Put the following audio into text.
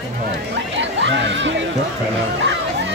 Right now.